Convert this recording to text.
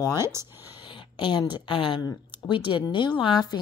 Want. And we did New Life.